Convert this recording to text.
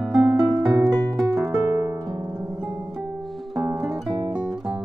(no speech)